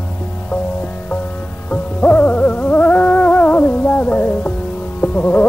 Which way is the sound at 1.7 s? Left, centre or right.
Left.